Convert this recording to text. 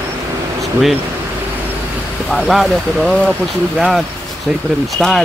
Escuela. Pero dado la oportunidad de entrevistar.